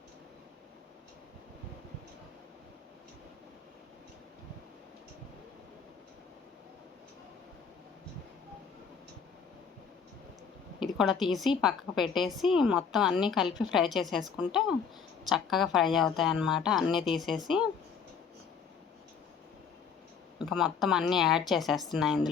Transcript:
ఇది కూడా తీసి పక్కకు పెట్టేసి మొత్తం అన్నీ కలిపి ఫ్రై చేసేసుకుంటే చక్కగా ఫ్రై అవుతాయి అన్నమాట. అన్నీ తీసేసి ఇంకా మొత్తం అన్నీ యాడ్ చేసేస్తున్నా ఇందులో.